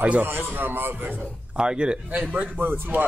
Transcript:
I go. On Instagram, Miles Jackson. All right, get it. Hey, Berkey Boy with 2 Y's.